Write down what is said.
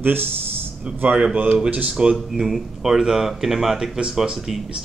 This variable, which is called nu, or the kinematic viscosity, is